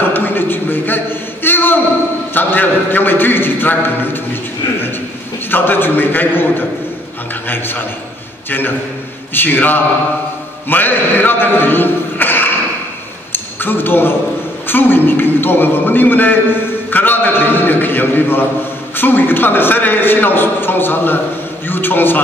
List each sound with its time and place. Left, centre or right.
0.1 s a sound: left
2.3 s a man's voice: left
5.5 s a man's voice: left
7.4 s a man's voice: left
13.3 s a sound: left
14.7 s a man's voice: left